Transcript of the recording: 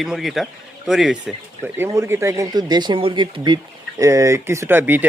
এই মুরগিটা তৈরি হয়েছে। তো এই মুরগিটা কিন্তু দেশি মুরগির বিট কিছুটা বিট।